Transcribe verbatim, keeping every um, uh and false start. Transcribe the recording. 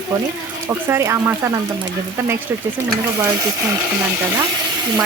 ఒకసారి ఆ మసాలా అంతా మగ్గిన తర్వాత నెక్స్ట్ వచ్చేసి ముందుగా బాయిల్ చేసి ఉంచుకున్నాను కదా ఈ.